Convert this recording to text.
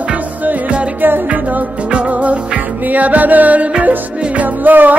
Kız söyler gelin ağlar. Niye ben ölmüş müyem lo?